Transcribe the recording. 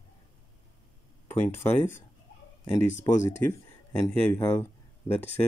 and it's positive, and here we have 37.